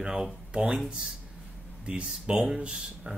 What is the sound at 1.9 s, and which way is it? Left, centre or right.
Speech, right.